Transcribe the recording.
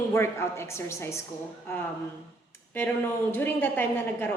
Workout exercise ko. Pero nung during the time na nagkaroon